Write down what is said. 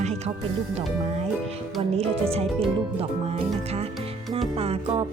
ให้เขาเป็นรูปดอกไม้ วันนี้เราจะใช้เป็นรูปดอกไม้นะคะ หน้าตาก็